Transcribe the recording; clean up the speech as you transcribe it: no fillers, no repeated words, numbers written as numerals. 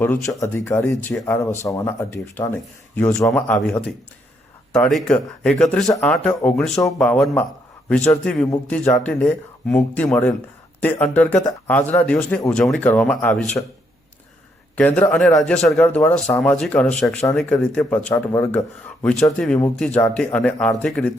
ભરૂચ અધિકારી જે.આર. વસાવાના અધ્યક્ષસ્થાને યોજવામાં આવી હતી. તારીખ 31/8/1952માં વિચરતી વિમુક્તિ જાતિને મુક્તિ મળેલ તે અંતર્ગત આજના દિવસની ઉજવણી કરવામાં આવી છે. કેન્દ્ર અને રાજ્ય સરકાર દ્વારા સામાજિક અને શૈક્ષણિક રીતે પછાત વર્ગ, વિચરતી વિમુક્તિ જાતિ અને આર્થિક રીતે.